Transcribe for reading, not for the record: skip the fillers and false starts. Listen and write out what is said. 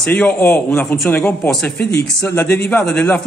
Se io ho una funzione composta f di x, la derivata della